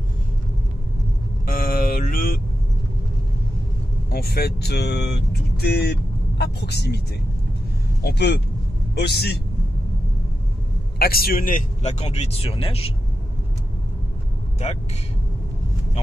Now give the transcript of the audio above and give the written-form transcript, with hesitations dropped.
En fait, tout est à proximité. On peut aussi actionner la conduite sur neige. Tac.